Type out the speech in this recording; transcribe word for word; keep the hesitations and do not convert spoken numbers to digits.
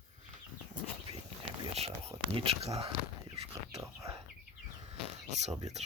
No, pięknie, pierwsza ochotniczka już gotowe. Sobie.